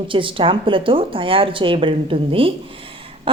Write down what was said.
స్టాంపులతో తయారు చేయబడి ఉంటుంది.